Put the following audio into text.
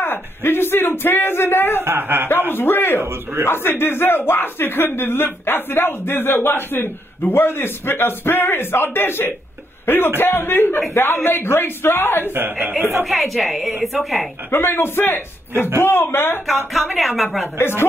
Did you see them tears in there? That was real. That was real. I said Denzel Washington couldn't deliver. I said that was Denzel Washington, the worthy experience audition. Are you gonna tell me that I make great strides? It's okay, Jay. It's okay. That make no sense. It's bull, man. Calm it down, my brother. It's cool.